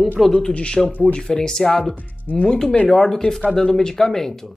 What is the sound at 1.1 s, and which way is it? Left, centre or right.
Speech, left.